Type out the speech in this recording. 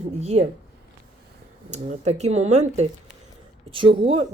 Є такі моменти, чого.